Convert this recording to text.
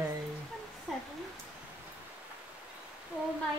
27. Oh my.